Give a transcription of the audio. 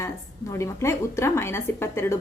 ನೋಡಿ ಮಕ್ಕಳೇ, ಉತ್ತರ -22.